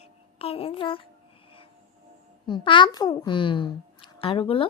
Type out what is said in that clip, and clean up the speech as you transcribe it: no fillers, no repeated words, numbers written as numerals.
বাবু। আরো বলো।